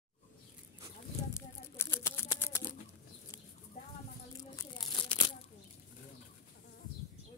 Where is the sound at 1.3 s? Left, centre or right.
Centre.